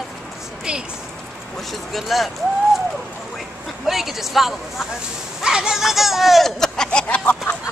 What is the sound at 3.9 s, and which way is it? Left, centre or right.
Speech, centre.